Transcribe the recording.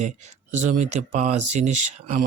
জমিতে পাওয়া জিনিস।